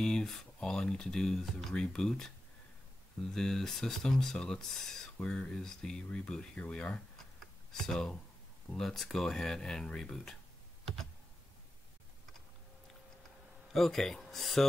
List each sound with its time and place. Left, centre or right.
0.0 s speech: centre
1.7 s speech: centre
5.2 s speech: centre
6.0 s speech: left
6.3 s speech: centre
13.7 s speech: centre